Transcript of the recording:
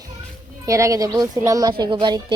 এর আগে যে বলছিলাম মাসিগো বাড়িতে।